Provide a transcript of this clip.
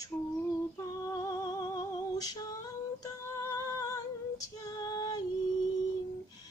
除暴上丹佳音。